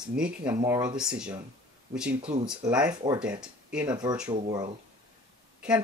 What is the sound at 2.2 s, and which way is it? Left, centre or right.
Speech, right.